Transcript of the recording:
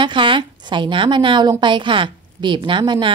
นะคะ ใส่น้ำมะนาวลงไปค่ะ บีบน้ำมะนาว